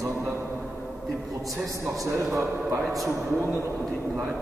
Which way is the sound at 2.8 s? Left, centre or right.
Centre.